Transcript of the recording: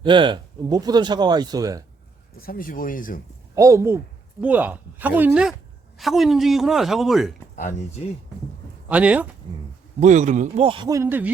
예, 못 보던 차가 와 있어, 왜? 35인승. 뭐야? 하고 있네? 하고 있는 중이구나, 작업을. 아니지? 아니에요? 음. 뭐예요, 그러면? 뭐 하고 있는데.